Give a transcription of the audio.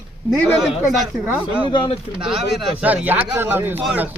ನೀವೇ ನಿಂತ್ಕೊಂಡು ಹಾಕ್ಸಿದ್ರಾ? ಸಂವಿಧಾನಕ್ಕೆ ಸರ್, ಯಾಕೆ ಸರ್ ನಾವು ನಿಲ್ಸ್ಕೊಂಡು?